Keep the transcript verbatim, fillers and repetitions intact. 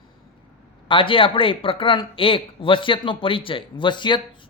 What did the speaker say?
આજે આપણે પ્રકરણ એક, વસિયતનો પરિચય. વસિયત.